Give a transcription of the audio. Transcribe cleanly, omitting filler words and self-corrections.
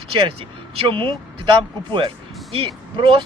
В черзі. Чому ти там купуєш? І просто.